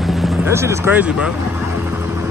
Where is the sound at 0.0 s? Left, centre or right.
Centre.